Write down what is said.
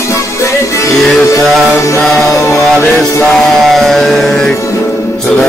You don't know what it's like to